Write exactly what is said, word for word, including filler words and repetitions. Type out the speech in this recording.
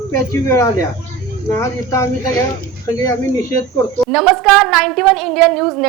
प्याची वेळ आल्या आणि आज इथं आम्ही सगळ्या सगळे आम्ही निषेध करतो. नमस्कार, ninety one Indian news.